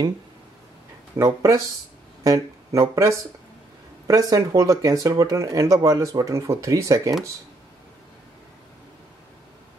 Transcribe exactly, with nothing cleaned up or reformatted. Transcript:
Now press and now press press and hold the cancel button and the wireless button for three seconds.